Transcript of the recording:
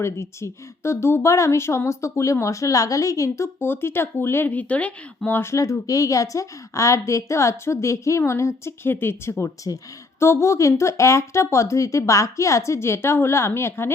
দিচ্ছি। তো দুবার আমি সমস্ত কুলে মশলা লাগালেই কিন্তু প্রতিটা কুলের ভিতরে মশলা ঢুকেই গেছে। আর দেখতে পাচ্ছ, দেখেই মনে হচ্ছে খেতে ইচ্ছে করছে। তবুও কিন্তু একটা পদ্ধতিতে বাকি আছে, যেটা হলো আমি এখানে।